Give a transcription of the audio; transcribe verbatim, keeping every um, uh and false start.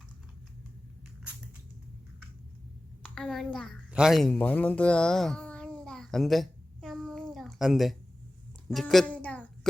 아만다. 아이, 뭐 할만도야. 아만다. 안 돼. 아만다. 안 돼. 이제 끝. 아만다.